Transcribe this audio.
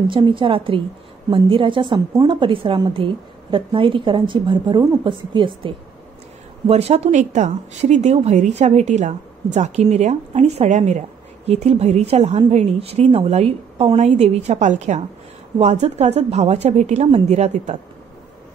पंचमीच्या रात्री मंदिराच्या संपूर्ण परिसरामध्ये रत्नागिरीकरांची भरभरून उपस्थिती असते. वर्षातून एकदा श्री देव भैरीच्या भेटीला जाकी मिऱ्या आणि सड्या मिऱ्या येथील भैरीच्या लहान बहिणी श्री नवलाई पावणाई देवीच्या पालख्या वाजत गाजत भावाच्या भेटीला मंदिरात येतात.